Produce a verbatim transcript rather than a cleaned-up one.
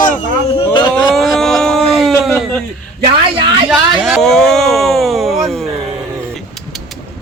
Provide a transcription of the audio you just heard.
โอ้ ย้ายย้ายย้าย โอ้